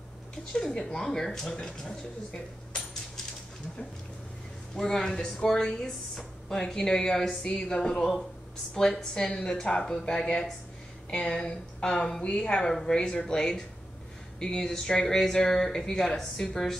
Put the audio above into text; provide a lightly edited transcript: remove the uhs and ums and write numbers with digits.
It shouldn't get longer. Okay. It should just get. Okay. We're going to score these. Like, you know, you always see the little splits in the top of baguettes. And we have a razor blade. You can use a straight razor. If you got a super